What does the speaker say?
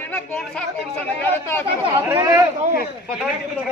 ना कौन सा नहीं। अरे।